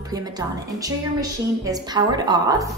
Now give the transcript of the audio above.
PrimaDonna. Ensure your machine is powered off.